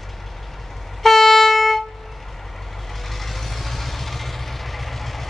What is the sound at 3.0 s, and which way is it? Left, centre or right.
Vehicle, centre.